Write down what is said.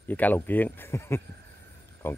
Với cá lau kiếng. Còn.